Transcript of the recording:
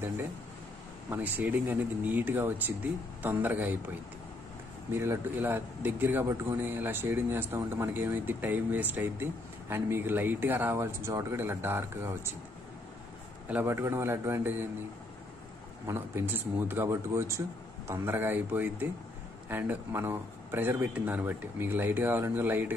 అంటే మనకి షేడింగ్ అనేది నీట్గా వచ్చిద్ది, తొందరగా అయిపోయిద్ది. మీరు ఇలా దగ్గరగా పట్టుకొని ఇలా షేడింగ్ చేస్తూ ఉంటే మనకి ఏమైద్ది, టైం వేస్ట్ అయిద్ది. అండ్ మీకు లైట్గా రావాల్సిన చోట కూడా ఇలా డార్క్గా వచ్చింది. ఇలా పట్టుకోవడం వల్ల అడ్వాంటేజ్ ఏంది, మనం పెన్సిల్ స్మూత్గా పట్టుకోవచ్చు, తొందరగా అయిపోయిద్ది. అండ్ మనం ప్రెషర్ పెట్టిన దాన్ని బట్టి మీకు లైట్గా కావాలంటే లైట్గా.